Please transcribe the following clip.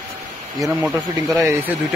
এখানে motor fitting করা হয়েছে দুইটা।